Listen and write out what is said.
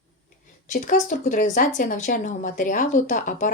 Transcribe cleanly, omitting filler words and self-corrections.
Чітка структуризація навчального матеріалу та апарату.